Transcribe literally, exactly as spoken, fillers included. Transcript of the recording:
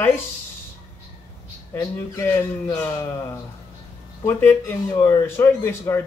And you can uh, put it in your soil-based garden.